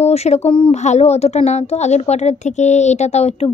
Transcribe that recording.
সেরকম ভালো অতটা না, তো আগের কোয়ার্টারের থেকে এটা তাও একটু।